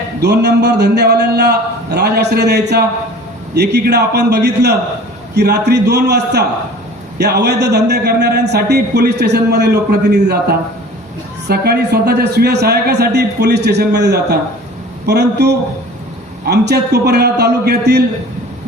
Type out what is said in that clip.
दोन नंबर धंदेवाल्यांना राजाश्रय द्यायचा. एकीकडे आपण बघितलं की रात्री 2 वाजता या अवैध धंदे करणाऱ्यांसाठी पोलीस स्टेशनमध्ये लोकप्रतिनिधी जातात, सकाळी स्वतःच्या स्वीय सहाय्यकासाठी पोलीस स्टेशनमध्ये जातात. परंतु आमच्याच कोपरगाव तालुक्यातील